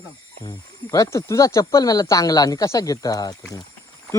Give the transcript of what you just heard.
परत तुझा चप्पल मला चांगला आणि कशा घेता तुम्ही? तू.